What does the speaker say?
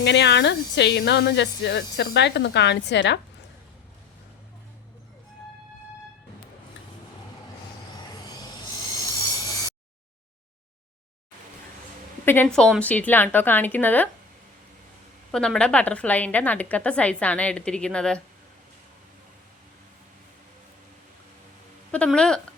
എങ്ങനെയാണ് ചെയ്യുന്നതെന്ന് ജസ്റ്റ് ചെറുതായിട്ടൊന്ന് കാണിച്ചു തരാം. ഇപ്പം ഞാൻ ഫോം ഷീറ്റിലാണ് കേട്ടോ കാണിക്കുന്നത്. അപ്പോൾ നമ്മുടെ ബട്ടർഫ്ലൈന്റെ നടുക്കത്തെ സൈസാണ് എടുത്തിരിക്കുന്നത്. അപ്പോൾ നമ്മൾ